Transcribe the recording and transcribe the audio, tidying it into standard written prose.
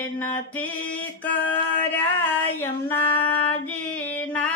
નથી કર્યા યમુનાજીના.